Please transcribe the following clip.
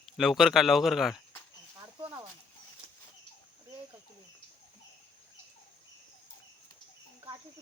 लवकर काढ, लवकर काढ. काढतो ना बा. अरे कचले. काठी.